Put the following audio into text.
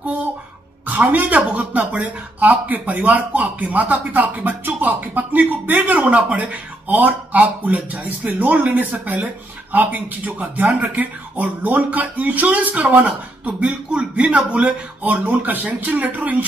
खामियाजा भुगतना पड़े, आपके परिवार को, आपके माता पिता, आपके बच्चों को, आपकी पत्नी को बेघर होना पड़े और आप उलझ जाए। इसलिए लोन लेने से पहले आप इन चीजों का ध्यान रखें और लोन का इंश्योरेंस करवाना तो बिल्कुल भी ना भूलें और लोन का सैंक्शन लेटर और।